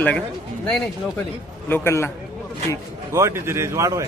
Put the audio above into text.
का? नाही, लोकल. लोकलला, ठीक. गुवाहाटीची रेंज वाढवाय.